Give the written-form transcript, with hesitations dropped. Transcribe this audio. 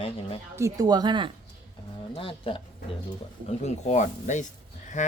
เห็นไหม กี่ตัวคะน่ะ น่าจะเดี๋ยวดูก่อนมันเพิ่งคลอดได้